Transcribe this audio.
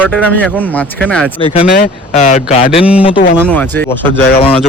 আমি এখন মাঝখানে আছি। এখানে গার্ডেন মতো বানানো আছে, বসার জায়গা বানানো আছে।